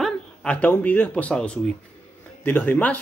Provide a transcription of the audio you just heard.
Hasta un video esposado subí. De los demás.